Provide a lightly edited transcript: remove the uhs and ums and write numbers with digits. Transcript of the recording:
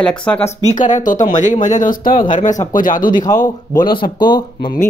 Alexa का speaker है तो मजे ही मजे दोस्तों। घर में सबको जादू दिखाओ, बोलो सबको मम्मी।